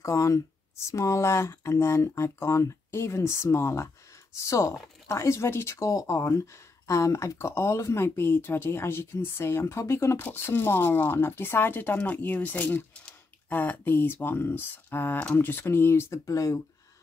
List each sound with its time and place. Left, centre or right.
0.0 s speech: left
4.4 s speech: left